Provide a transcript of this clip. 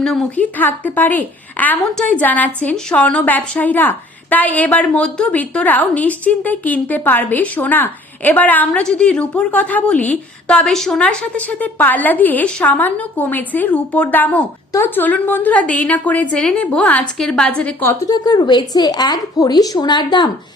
নিম্নমুখী থাকতে পারে, এমনটাই জানাচ্ছেন স্বর্ণ ব্যবসায়ীরা। তাই এবার মধ্যবিত্তরাও নিশ্চিন্তে কিনতে পারবে সোনা। এবার আমরা যদি রূপোর কথা বলি, তবে সোনার সাথে সাথে পাল্লা দিয়ে সামান্য কমেছে রূপোর দামও। তো চলুন বন্ধুরা, দেরি না করে জেনে নেব আজকের বাজারে কত টাকা রয়েছে এক ভরি সোনার দাম।